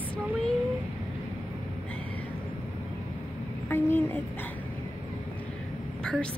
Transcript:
Personally, I mean,